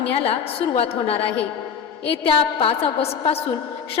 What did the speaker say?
महिन्याला सुरुवात होणार आहे. येत्या 5 ऑगस्टपासून.